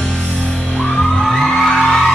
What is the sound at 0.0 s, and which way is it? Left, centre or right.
Music, left.